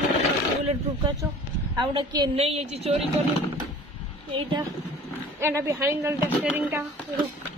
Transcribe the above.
Bullet proof କାଚ। ଆଉ ଗୋଟେ କିଏ ନେଇଯାଇଛି ଚୋରି କରି। ଏଇଟା ବି ହ୍ୟାଣ୍ଡେଲଟା, ଷ୍ଟେରିଂଟା।